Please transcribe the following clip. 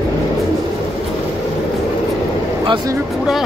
اسیں وی پورا۔